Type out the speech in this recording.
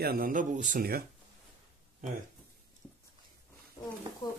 Bir yandan da bu ısınıyor. Evet. O, bu.